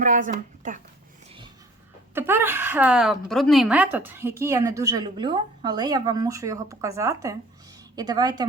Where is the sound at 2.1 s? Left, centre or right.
Centre.